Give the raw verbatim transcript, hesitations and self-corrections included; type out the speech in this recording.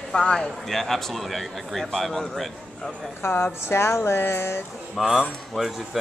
Five. Yeah, absolutely. I, I agree. Five on the bread. Okay. Cobb salad. Mom, what did you think?